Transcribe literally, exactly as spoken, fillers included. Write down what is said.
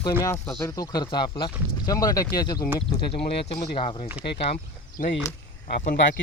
कमी असला तरी तो खर्च आपला शंभर टक्के याच्यातून निघतो. त्याच्यामुळे याच्यामध्ये घाबरायचं काही काम नाही आहे. आपण बाकी.